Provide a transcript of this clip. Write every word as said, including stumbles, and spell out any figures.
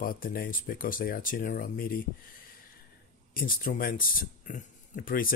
About the names because they are general MIDI instruments presets.